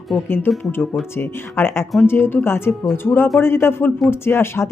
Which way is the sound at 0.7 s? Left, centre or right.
Left.